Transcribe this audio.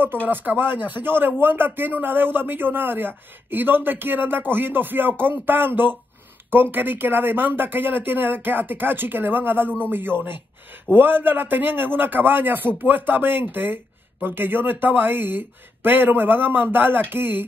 De las cabañas. Señores, Wanda tiene una deuda millonaria y donde quiera anda cogiendo fiado, contando con que la demanda que ella le tiene a Tekashi, que le van a dar unos millones. Wanda la tenían en una cabaña supuestamente, porque yo no estaba ahí, pero me van a mandar aquí.